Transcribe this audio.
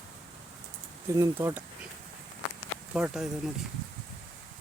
ತೆಂಗಿನ ತೋಟ ಇದೆ ನೋಡಿ.